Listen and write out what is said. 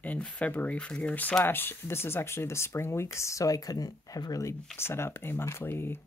in February for here. Slash, this is actually the spring weeks, so I couldn't have really set up a monthly.